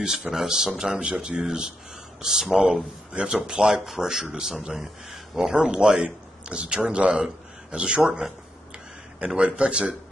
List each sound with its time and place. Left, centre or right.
0.0 s speech: centre
9.2 s speech: centre